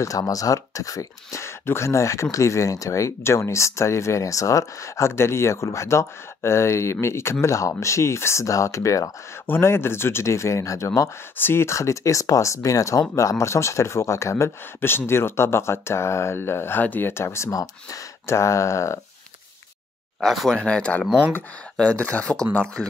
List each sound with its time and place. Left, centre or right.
0.0 s speech: left
9.5 s speech: left
11.3 s speech: left
17.5 s speech: left
18.2 s speech: left
20.2 s speech: centre
20.6 s speech: centre